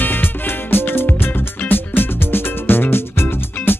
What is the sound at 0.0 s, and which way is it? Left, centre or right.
Music, left.